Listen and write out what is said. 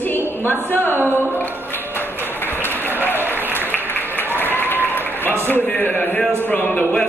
Maso. Maso hails from the West.